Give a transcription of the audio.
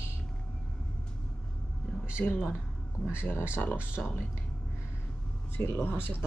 Joo, silloin kun mä siellä Salossa olin, niin silloinhan se.